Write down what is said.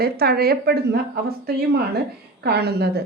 തഴയപ്പെടുന്ന അവസ്ഥയുമാണ് കാണുന്നത്.